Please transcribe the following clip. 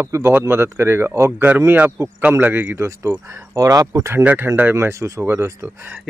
आपकी बहुत मदद करेगा और गर्मी आपको कम लगेगी दोस्तों, और आपको ठंडा ठंडा महसूस होगा दोस्तों।